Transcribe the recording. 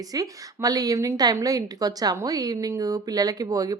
మళ్ళీ ఈవినింగ్ టైంలో ఇంటికొచ్చాము. ఈవినింగ్ పిల్లలకి భోగి.